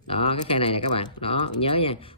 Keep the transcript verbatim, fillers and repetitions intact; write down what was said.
Đó, cái khe này nè các bạn. Đó, nhớ nha.